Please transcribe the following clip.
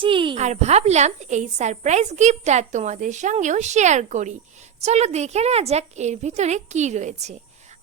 আর ভাবলাম এই সারপ্রাইজ গিফটটা তোমাদের সঙ্গেও শেয়ার করি। চলো দেখে নেওয়া যাক এর ভিতরে কি রয়েছে।